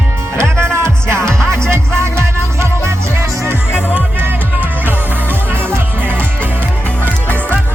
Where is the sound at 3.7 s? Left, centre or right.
Right.